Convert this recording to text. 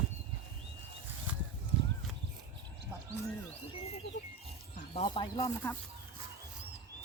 สะบัดมือ เบาไปอีกรอบนะครับ